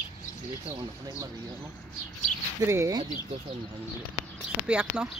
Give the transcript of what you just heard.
Diri sa una ko na Maria, no? Dire. Ah, dito sa unahan. Sa piyak, no?